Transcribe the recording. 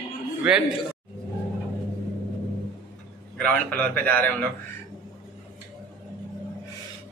Wait, ground floor पे जा रहे हैं हम लोग।